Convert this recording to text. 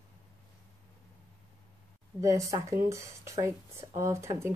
The second trait of Tempting